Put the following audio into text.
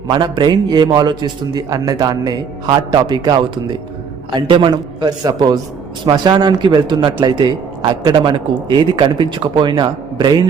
మన బ్రెయిన్ ఏం ఆలోచిస్తుంది అన్న దాన్నే హాట్ టాపిక్గా అవుతుంది. అంటే మనం ఫర్ సపోజ్ శ్మశానానికి వెళ్తున్నట్లయితే అక్కడ మనకు ఏది కనిపించకపోయినా బ్రెయిన్.